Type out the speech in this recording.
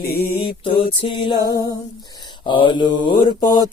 লিপ্ত ছিলাম, আলোর পথ।